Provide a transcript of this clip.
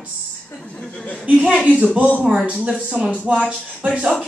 You can't use a bullhorn to lift someone's watch, but it's okay.